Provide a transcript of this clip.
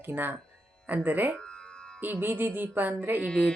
ಅಂದರೆ ಈ ಬೀದಿ ದೀಪ ಅಂದರೆ ಈ.